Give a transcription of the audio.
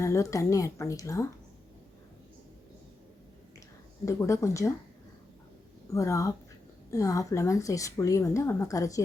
அளவு தண்ணி ஆட் பண்ணிக்கலாம். இது கூட கொஞ்சம் ஒரு half lemon size புளியை வந்து நம்ம கரைச்சி.